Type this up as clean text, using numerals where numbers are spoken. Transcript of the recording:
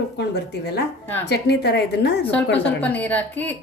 ರುಬ್ಕೊಂಡು ಬರ್ತೀವಲ್ಲ, ಚಟ್ನಿ ತರ ಇದನ್ನ ಸ್ವಲ್ಪ ಸ್ವಲ್ಪ ನೀರ್ ಹಾಕಿ.